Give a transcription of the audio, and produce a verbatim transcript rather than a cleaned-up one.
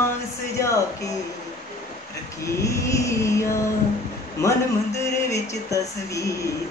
सजा के रखी आ, मन मंदिर विच तस्वीर।